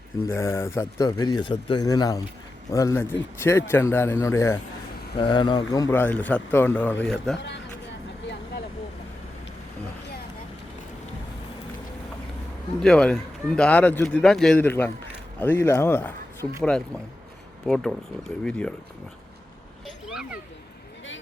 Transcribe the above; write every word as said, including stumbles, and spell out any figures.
இந்த சத்தம் பெரிய சத்தம். இது நான் முதல்ல நினச்சேன் சேச்சண்டான் என்னுடைய நோக்கம். அப்புறம் அதில் சத்தம் தான். இங்கே வர இந்த ஆறை சுற்றி தான் செய்துருக்குறாங்க. அது இல்லாமல் சூப்பராக இருக்கும். ஃபோட்டோ எடுக்கிறது, வீடியோ எடுக்கிறது.